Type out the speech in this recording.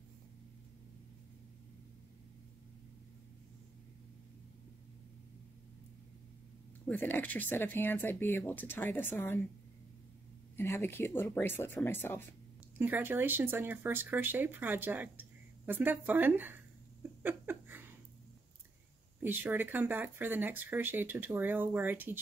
With an extra set of hands, I'd be able to tie this on and have a cute little bracelet for myself. Congratulations on your first crochet project. Wasn't that fun? Be sure to come back for the next crochet tutorial where I teach